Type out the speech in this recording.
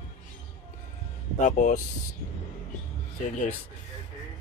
Tapos, so yun guys.